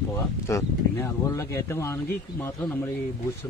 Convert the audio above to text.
പോകാം. പിന്നെ അതുപോലുള്ള കയറ്റമാണെങ്കിൽ മാത്രം നമ്മൾ ഈ ബൂട്ട്സ്.